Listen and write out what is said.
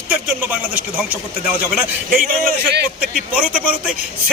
জন্য বাংলাদেশকে ধ্বংস করতে দেওয়া যাবে না। এই বাংলাদেশের প্রত্যেকটি পরতে পরতে।